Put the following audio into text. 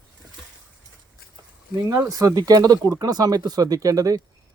നിങ്ങൾ ശ്രദ്ധിക്കേണ്ടത്, കൊടുക്കുന്ന സമയത്ത് ശ്രദ്ധിക്കേണ്ടത്,